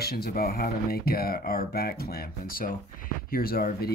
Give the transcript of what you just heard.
Questions about how to make our backclamp, and so here's our video.